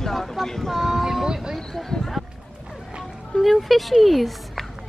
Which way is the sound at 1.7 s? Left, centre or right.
Centre.